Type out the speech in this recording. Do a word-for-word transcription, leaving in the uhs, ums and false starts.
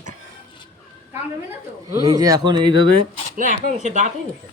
এই যে এখন এইভাবে। না, এখন সে দাঁত হয়ে গেছে।